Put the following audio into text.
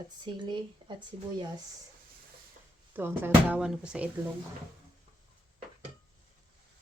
At sili at sibuyas. Ito ang sawsawan ko sa itlog.